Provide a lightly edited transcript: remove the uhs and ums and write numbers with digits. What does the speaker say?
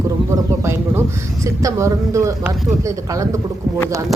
ரொம்ப ரொம்ப பயன்படும். சித்த மருத்துவத்தில் இது கலந்து கொடுக்கும்பொழுது அந்த